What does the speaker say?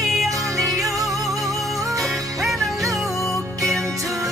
Only you when I look into.